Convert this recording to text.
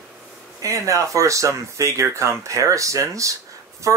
And now for some figure comparisons.